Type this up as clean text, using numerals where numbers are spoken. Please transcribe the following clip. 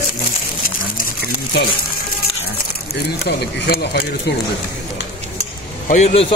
Eline sağlık. Eline sağlık. İnşallah hayırlısı olur dedim. Hayırlısı.